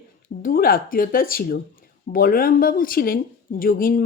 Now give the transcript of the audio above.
দূর আত্মীয়তা ছিল। বলরামবাবু ছিলেন যোগিন।